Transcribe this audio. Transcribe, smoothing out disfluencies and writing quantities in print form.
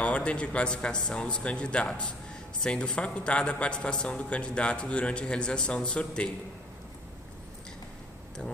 Ordem de classificação dos candidatos, sendo facultada a participação do candidato durante a realização do sorteio. Então,